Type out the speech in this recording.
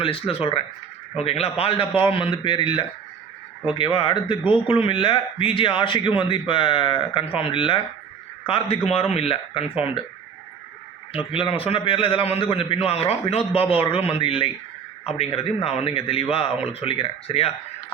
லிஸ்ட்டில் சொல்கிறேன். ஓகேங்களா? பால் டப்பாவும் வந்து பேர் இல்லை. ஓகேவா? அடுத்து கோகுலும் இல்லை, விஜே ஆஷிக்கும் வந்து இப்போ கன்ஃபார்ம்டு இல்லை, கார்த்திக் குமாரும் இல்லை கன்ஃபார்ம்டு. ஓகேங்களா? நம்ம சொன்ன பேரில் இதெல்லாம் வந்து கொஞ்சம் பின்வாங்குறோம். வினோத் பாபு அவர்களும் வந்து இல்லை அப்படிங்கிறதையும் நான் வந்து இங்கே தெளிவாக அவங்களுக்கு சொல்லிக்கிறேன். சரியா?